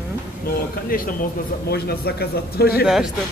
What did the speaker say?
Но, конечно, можно заказать тоже. Да, что.